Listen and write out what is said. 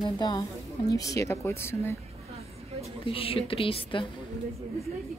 Да, они все такой цены. 1300.